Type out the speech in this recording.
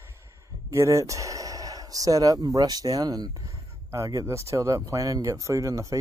Get it set up and brushed in, and get this tilled up and planted and get food in the feed.